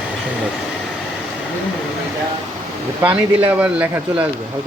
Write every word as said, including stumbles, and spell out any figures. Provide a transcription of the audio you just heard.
সুন্দর। যে পানি দিলে আবার লেখা চলে আসবে হালকা।